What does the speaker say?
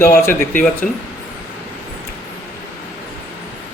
দেওয়া আছে, দেখতেই পাচ্ছেন।